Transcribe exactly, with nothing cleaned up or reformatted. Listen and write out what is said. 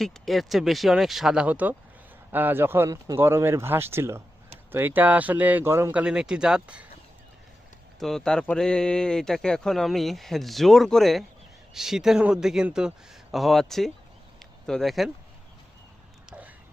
ঠিক এর চেয়ে বেশি অনেক সাদা হতো যখন গরমের ভাস ছিল। তো এটা আসলে গরমকালীন একটি জাত। তো তারপরে এটাকে এখন আমি জোর করে শীতের মধ্যে কিন্তু হওয়াচ্ছি। তো দেখেন।